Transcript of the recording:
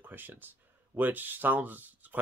questions, which sounds quite